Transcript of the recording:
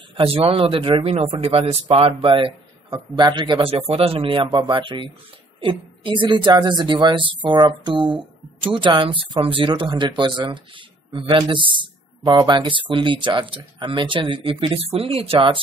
As you all know, the Redmi Note 4 device is powered by a battery capacity of 4000 mAh battery. It easily charges the device for up to 2 times from 0 to 100% when this power bank is fully charged. I mentioned if it is fully charged.